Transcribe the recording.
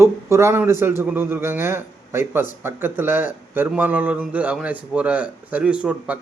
சூப்பரான வீடு சேல்ஸ் கொண்டு வந்திருக்காங்க. பைபாஸ் பக்கத்தில் பெருமாநல்லூர்லேருந்து அவினாசி போகிற சர்வீஸ் ரோட்.